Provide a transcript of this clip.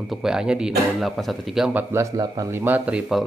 Untuk WA-nya di 0813 14 85 666.